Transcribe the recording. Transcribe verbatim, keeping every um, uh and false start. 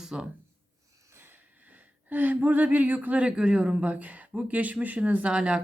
Burada bir yükleri görüyorum bak. Bu geçmişinizle alakalı.